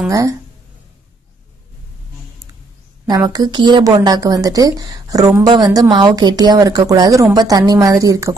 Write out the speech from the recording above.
நமக்கு கீரை போண்டாக்கு வந்துட்டு ரொம்ப வந்து மாவு கெட்டியாகவும் இருக்கக்கூடாது, ரொம்ப தண்ணி மாதிரி இருக்க.